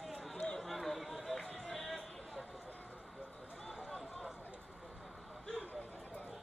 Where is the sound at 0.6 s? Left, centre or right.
Centre.